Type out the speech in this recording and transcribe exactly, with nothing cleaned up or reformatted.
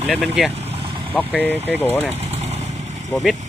Lên bên kia bóc cái cái gỗ này, gỗ mít.